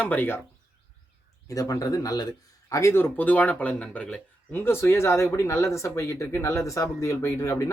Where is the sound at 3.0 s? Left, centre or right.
Left.